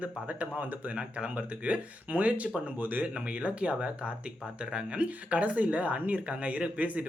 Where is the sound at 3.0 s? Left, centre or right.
Right.